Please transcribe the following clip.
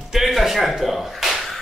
Data Center.